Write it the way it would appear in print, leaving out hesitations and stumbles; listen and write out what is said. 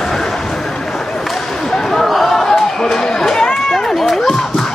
That went in.